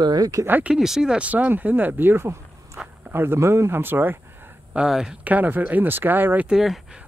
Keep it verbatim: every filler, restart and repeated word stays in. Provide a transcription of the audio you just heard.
Uh, can you see that sun? Isn't that beautiful? Or the moon, I'm sorry. Uh, kind of in the sky right there.